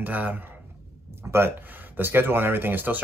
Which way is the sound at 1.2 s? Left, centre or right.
Right.